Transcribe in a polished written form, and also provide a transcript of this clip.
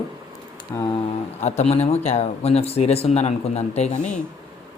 అత్తమ్మనేమో కొంచెం సీరియస్ ఉందని అనుకుంది అంతే కానీ.